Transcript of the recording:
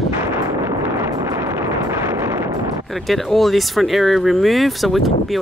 Gotta get all this front area removed so we can be